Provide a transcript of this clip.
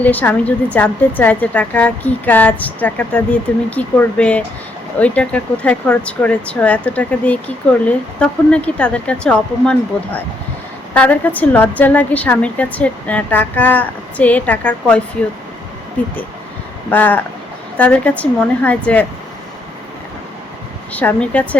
স্বামী যদি জানতে চায় যে টাকা কি কাজ, টাকাটা দিয়ে তুমি কি করবে, ওই টাকা কোথায় খরচ করেছো, এত টাকা দিয়ে কি করলে, তখন নাকি তাদের কাছে অপমান বোধ হয়। তাদের কাছে লজ্জা লাগে স্বামীর কাছে টাকা চেয়ে টাকার কৈফিয়ত দিতে, বা তাদের কাছে মনে হয় যে স্বামীর কাছে।